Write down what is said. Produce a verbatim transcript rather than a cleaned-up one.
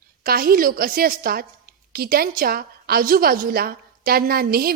काही लोक असे असतात की त्यांच्या आजूबाजूला त्यांना नेहमी.